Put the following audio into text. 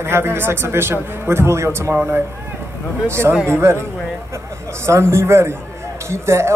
Having this exhibition with Julio tomorrow night? Son, be ready. Son, be ready. Keep that.